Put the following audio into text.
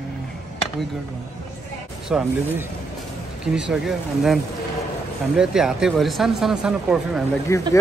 We good. So हामीले चाहिँ किनिसक्यो। End then हामीले यति हातैभरि सानो सानो सानो पर्फ्युम हामीलाई गिफ्ट दियो।